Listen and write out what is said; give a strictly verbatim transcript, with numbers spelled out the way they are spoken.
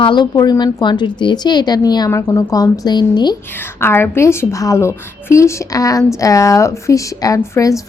ভালো পরিমাণ কোয়ান্টিটি দিয়েছে, এটা নিয়ে আমার কোনো কমপ্লেন নেই। আর বেশ ভালো fish and fish and French.